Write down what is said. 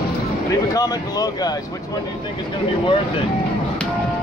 Leave a comment below, guys. Which one do you think is going to be worth it?